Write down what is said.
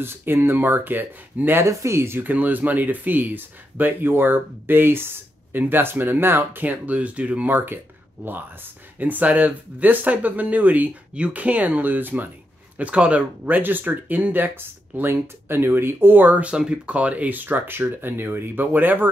In the market, net of fees, you can lose money to fees, but your base investment amount can't lose due to market loss. Inside of this type of annuity, you can lose money. It's called a registered index-linked annuity, or some people call it a structured annuity. But whatever